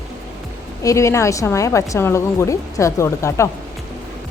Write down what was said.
എരിവിനാവശ്യമായ പച്ചമുളകും കൂടി ചേർത്ത് കൊടുക്കാം കേട്ടോ.